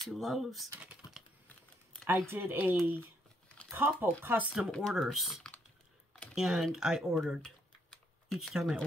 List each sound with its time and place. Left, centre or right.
0.1 s speech: centre
2.0 s speech: centre
4.5 s speech: centre